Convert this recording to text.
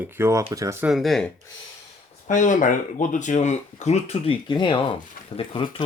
귀여워갖고 제가 쓰는데, 스파이더맨 말고도 지금 그루트도 있긴 해요. 근데 그루트.